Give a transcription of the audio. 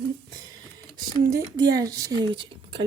Şimdi diğer şeye geçelim.